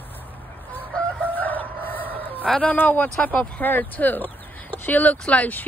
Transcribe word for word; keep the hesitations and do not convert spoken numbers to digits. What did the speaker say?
I don't know what type of her too. She looks like she.